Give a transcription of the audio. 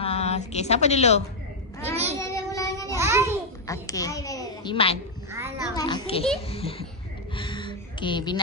Okey, siapa dulu? Ini saya mula dengan dia. Okey. Iman. Okey. Okey, Bina.